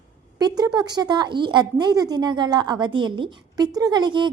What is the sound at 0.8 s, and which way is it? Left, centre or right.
A woman's voice, centre.